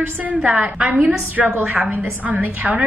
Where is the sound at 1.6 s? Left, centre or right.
Right.